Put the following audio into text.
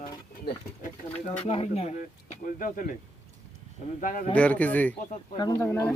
1.5 KG.